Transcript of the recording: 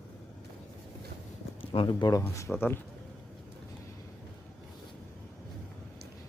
অনেক বড় হাসপাতাল।